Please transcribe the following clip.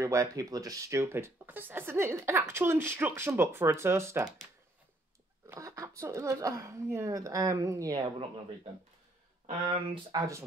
Where people are just stupid. Look at this, that's an actual instruction book for a toaster. Absolutely. Oh, yeah, yeah, we're not going to read them. And I just want